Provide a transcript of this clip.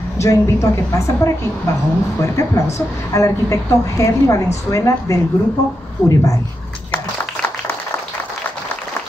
Yo invito a que pase por aquí, bajo un fuerte aplauso, al arquitecto Gerly Valenzuela del Grupo Urival. Gracias.